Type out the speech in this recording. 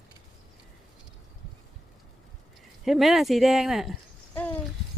เห็นไหมน่ะสีแดงน่ะ เออ